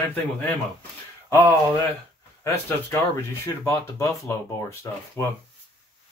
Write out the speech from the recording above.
Same thing with ammo. Oh, that stuff's garbage. You should have bought the Buffalo Bore stuff. Well,